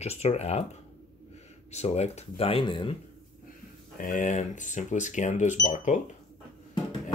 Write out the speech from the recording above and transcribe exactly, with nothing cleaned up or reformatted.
Register app, select dine in, and simply scan this barcode.